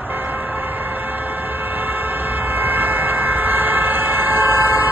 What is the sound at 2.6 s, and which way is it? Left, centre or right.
Vehicle, right.